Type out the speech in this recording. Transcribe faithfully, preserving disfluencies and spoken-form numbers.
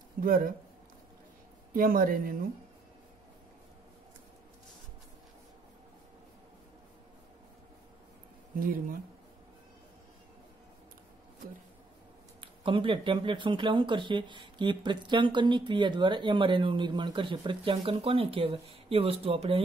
દ્વારા એમઆરએનએનું નિર્માણ કરે. કમ્પ્લીટ ટેમ્પલેટ શૃંખલા શું કરશે કે એ પ્રત્યાંકનની ક્રિયા દ્વારા એમઆરએનએનું નિર્માણ કરશે. પ્રત્યાંકન કોને કહેવાય એ વસ્તુ આપણે.